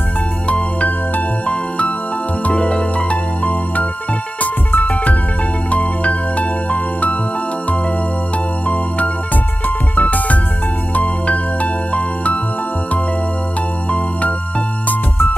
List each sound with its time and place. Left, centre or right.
0.5 s music: left
2.5 s music: left
4.4 s music: left
8.6 s music: left